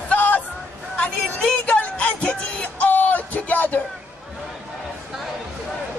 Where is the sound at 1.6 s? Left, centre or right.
Left.